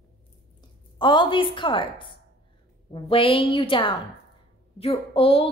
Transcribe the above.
All these cards weighing you down. Your old